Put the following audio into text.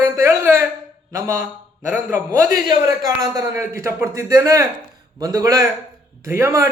ಅಂತ ಹೇಳಿದ್ರೆ ನಮ್ಮ ನರೇಂದ್ರ ಮೋದಿಜಿಯವರೇ ಕಾರಣ ಅಂತ ನಾನು ಹೇಳಕ್ಕೆ ಇಷ್ಟಪಡ್ತಿದ್ದೇನೆ. ಬಂಧುಗಳೇ, ದಯಮಾಡಿ.